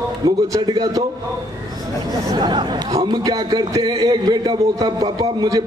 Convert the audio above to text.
मुझको चढ़ गया तो हम क्या करते हैं, एक बेटा बोलता पापा मुझे।